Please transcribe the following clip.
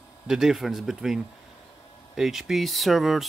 The difference between HP servers.